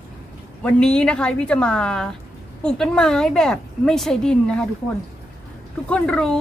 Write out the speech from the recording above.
วันนี้นะคะพี่จะมาปลูกต้นไม้แบบไม่ใช้ดินนะคะทุกคน ทุกคนรู้